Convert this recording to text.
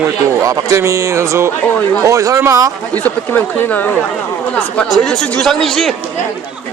또 박재민 선수. 설마? 여기서 뺏기면 큰일 나요. 제주측 유상민 씨.